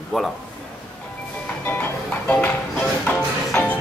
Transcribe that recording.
Voilà.